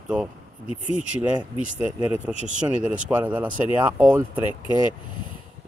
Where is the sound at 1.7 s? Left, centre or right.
Left.